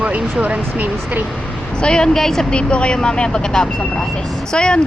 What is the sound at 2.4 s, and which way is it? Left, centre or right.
Speech, left.